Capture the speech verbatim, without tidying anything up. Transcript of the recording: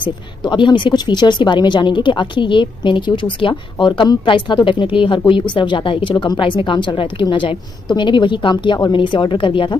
तो अभी हम इसके कुछ फीचर्स के बारे में जानेंगे कि आखिर ये मैंने क्यों चूज़ किया, और कम प्राइस था तो डेफिनेटली हर कोई उस तरफ जाता है कि चलो कम प्राइस में काम चल रहा है तो क्यों ना जाए। तो मैंने भी वही काम किया और मैंने इसे ऑर्डर कर दिया था।